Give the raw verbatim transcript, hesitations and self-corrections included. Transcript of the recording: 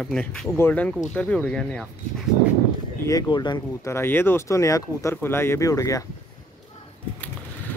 अपने। वो गोल्डन कबूतर भी उड़ गया नया, ये गोल्डन कबूतर है। ये दोस्तों नया कबूतर खुला, ये भी उड़ गया।